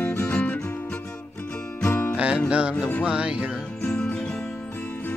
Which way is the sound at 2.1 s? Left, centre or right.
Right.